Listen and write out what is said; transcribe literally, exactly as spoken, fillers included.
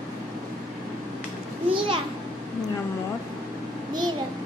Mira. Mi amor. Mira.